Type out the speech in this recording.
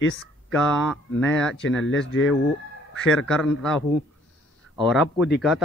इसका नया channel list जो है वो शेयर करता हूँ और आपको दिखाता।